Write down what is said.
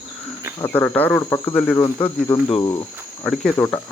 ಆ ಥರ tar road ಪಕ್ಕದಲ್ಲಿರುವಂಥದ್ದು ಇದೊಂದು ಅಡಿಕೆ ತೋಟ.